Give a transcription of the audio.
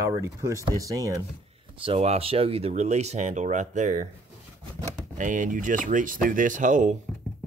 I already pushed this in, so I'll show you the release handle right there. And you just reach through this hole.